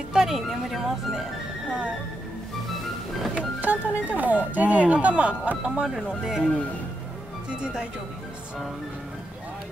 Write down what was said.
ゆったり眠れますね。はい。ちゃんと寝ても全然頭余るので、全然大丈夫です。